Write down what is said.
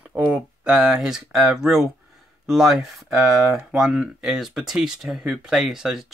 Or his real life one is Batista, who plays as